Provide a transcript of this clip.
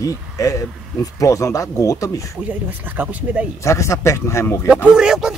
É uma explosão da gota, bicho. Pois aí ele vai se lascar com esse medo aí. Será que essa peste não vai morrer, não? Eu por eu tô.